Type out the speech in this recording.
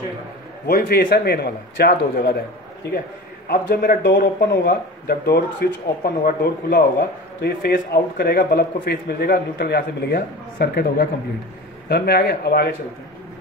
वही फेस है मेन वाला, चार दो जगह है, ठीक है। अब जब मेरा डोर ओपन होगा, जब door switch open होगा, डोर खुला होगा, तो ये फेस आउट करेगा, बल्ब को फेस मिल जाएगा, न्यूट्रल यहाँ से मिल गया, सर्किट हो गया कंप्लीट। समझ में आ गया? अब आगे चलते हैं।